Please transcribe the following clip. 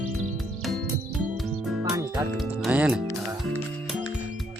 પાણી થતું. અહીંયા ને. હા.